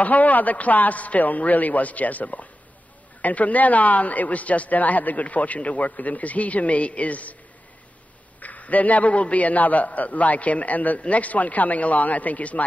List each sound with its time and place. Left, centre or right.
0.0 s a man's voice: left
8.4 s a man's voice: left